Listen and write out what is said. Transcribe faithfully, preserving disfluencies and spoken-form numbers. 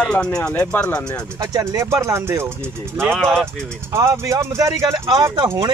لانے آ، لیبر لانے آ جی۔ اچھا، لیبر لاندے ہو؟ جی جی۔ لیبر آپ وی آپ وی، آپ مظاہری گل، آپ تاں ہونے۔